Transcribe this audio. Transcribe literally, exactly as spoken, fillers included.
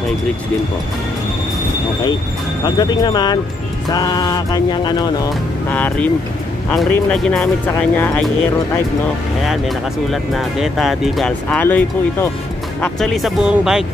May bridge din po. Okay. Pagdating naman sa kanyang ano no, uh, rim. Ang rim na ginamit sa kanya ay aero type, no. Ayan, may nakasulat na Beta Decals. Alloy po ito. Actually sa buong bike.